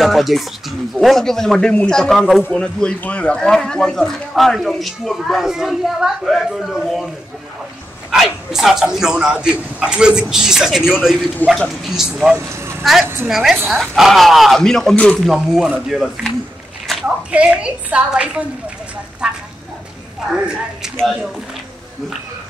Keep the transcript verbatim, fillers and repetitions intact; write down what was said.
Hapa J fifteen hivyo. Wewe unajua venye mademu nitakanga huko, unajua hivyo wewe. Ako wapi kwanza? Ah, nitamshtua vibaya sana. Wewe twende uone. Ai, sasa mimi naona aje? Hatuwezi kisa kiniona hivi tu, hata tukisu hai. Ah, tunaweza. Ah, mimi nakwambia tunamuua na jela zii. Okay, sawa, hivyo ndivyo nataka. Ndio.